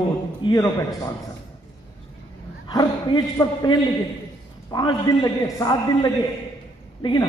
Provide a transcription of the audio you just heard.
Year of expansion. Her page पर pen लगे, 5 दिन लगे, 7 दिन लगे, लेकिन।